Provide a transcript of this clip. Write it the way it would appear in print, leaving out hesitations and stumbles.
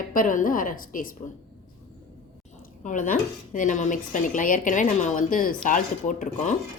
Pepper வந்து அரை teaspoon. அவ்வளோதான். இதை நம்ம மிக்ஸ் பண்ணிக்கலாம். ஏற்கனவே நம்ம வந்து சால்ட்டு போட்டிருக்கோம்.